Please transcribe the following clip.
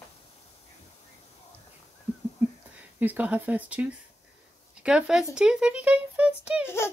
Who's got her first tooth? You got her first tooth? Have you got your first tooth?